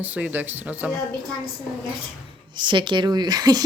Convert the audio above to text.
Suyu döksün o zaman. Ya bir tanesini gerçek. Şekeri uyu.